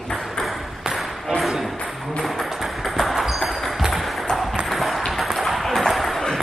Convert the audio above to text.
18.